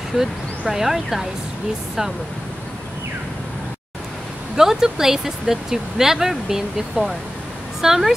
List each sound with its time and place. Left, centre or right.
0.1 s speech: centre
4.6 s speech: centre